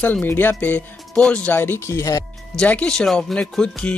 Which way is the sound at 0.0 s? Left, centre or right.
Left.